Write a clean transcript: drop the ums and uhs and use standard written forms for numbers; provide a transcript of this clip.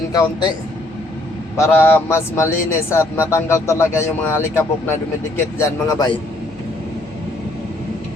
Kaunti para mas malinis at matanggal talaga yung mga alikabok na dumidikit dyan, mga bay.